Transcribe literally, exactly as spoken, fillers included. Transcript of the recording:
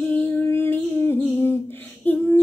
ഉള്ളിൽ.